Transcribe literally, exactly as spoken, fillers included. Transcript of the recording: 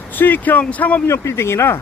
수익형 상업용 빌딩이나